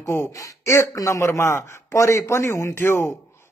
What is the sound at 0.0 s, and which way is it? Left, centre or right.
Speech, left.